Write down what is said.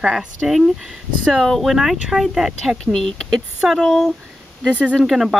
Contrasting. So when I tried that technique, it's subtle. This isn't gonna